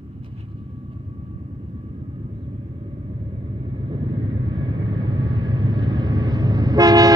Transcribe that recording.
(no speech)